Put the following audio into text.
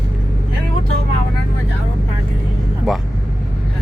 เห็นพี่พุทธโทรมาวันนั้นว่าจะเอารถมาอยู่นี่ บ่